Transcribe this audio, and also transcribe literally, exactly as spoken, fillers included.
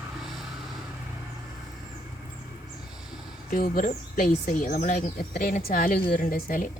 Tuber place ചെയ്യുക. നമ്മൾ എത്രയാണ് ചാല് കീറേണ്ടത് വെച്ചാൽ.